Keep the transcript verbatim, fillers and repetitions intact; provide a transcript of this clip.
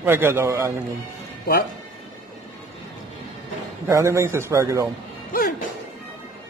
Regular, I mean. What? Apparently makes is regular.